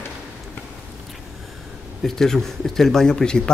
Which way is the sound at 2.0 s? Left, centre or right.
Centre.